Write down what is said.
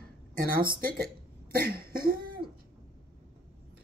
And I'll stick it.